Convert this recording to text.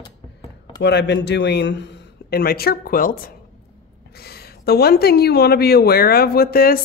what I've been doing in my Chirp quilt. The one thing you want to be aware of with this